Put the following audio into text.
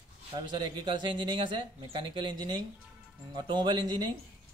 তাৰপিছত agriculture engineering আছে, mechanical engineering, automobile engineering.